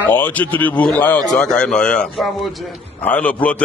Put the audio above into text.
Ọchị Tinubu riot aka anyị nọ ya. Anyị nọ protest.